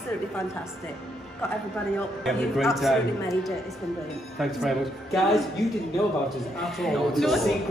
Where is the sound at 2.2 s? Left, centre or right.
Centre.